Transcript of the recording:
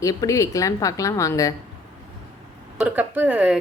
எப்படி வைக்கலான்னு பார்க்கலாம் வாங்க. ஒரு கப்பு.